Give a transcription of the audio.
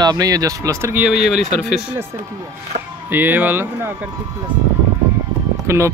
आपने ये जस्ट प्लस्तर किया है ये वाली सरफेस? प्लस्तर किया। ये वाला बना कर।